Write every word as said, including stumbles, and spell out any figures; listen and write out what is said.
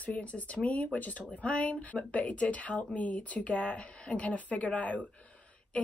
Experiences to me, which is totally fine, but it did help me to get and kind of figure out.